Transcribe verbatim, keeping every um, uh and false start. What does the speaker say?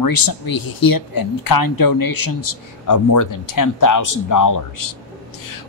Recently hit in kind donations of more than ten thousand dollars.